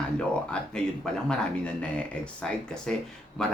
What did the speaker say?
At ngayon pa lang marami na na-excite kasi